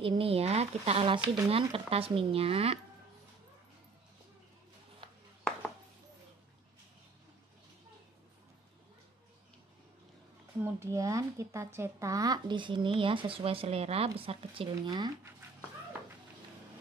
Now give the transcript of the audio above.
Ini ya, kita alasi dengan kertas minyak. Kemudian kita cetak di sini ya, sesuai selera besar kecilnya.